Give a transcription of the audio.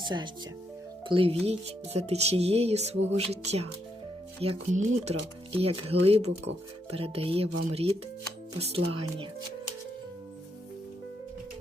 Серця. Пливіть за течією свого життя, як мудро і як глибоко передає вам рід послання.